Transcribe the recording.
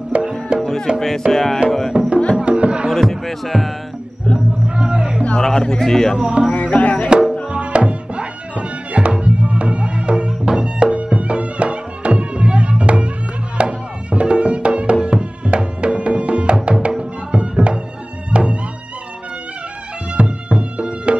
Ngurusi PC ae kowe. Ngurusi PC ae. Ora arep ujian.